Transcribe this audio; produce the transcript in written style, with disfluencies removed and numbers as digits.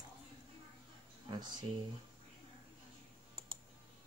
Let's see.